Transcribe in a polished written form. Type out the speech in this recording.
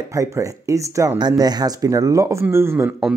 Paper is done, and there has been a lot of movement on